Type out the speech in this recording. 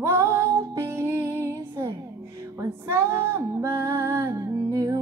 Won't be easy when somebody new.